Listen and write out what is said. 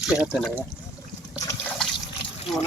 Ito na yan.